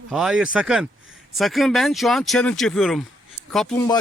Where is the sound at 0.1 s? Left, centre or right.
Centre.